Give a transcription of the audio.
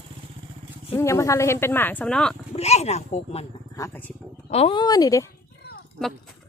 ยังบ่ทันเลยเห็นเป็นหมากซ้ำเนาะ บ่แลนะ กกมันหากะสิปลูก อ๋อ นี่เด้ หมาก